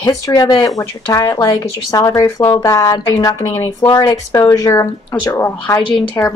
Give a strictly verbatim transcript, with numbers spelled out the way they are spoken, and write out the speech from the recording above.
History of it, what's your diet like, is your salivary flow bad, are you not getting any fluoride exposure, is your oral hygiene terrible?